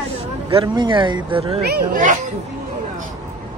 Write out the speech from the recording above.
गर्मी है इधर।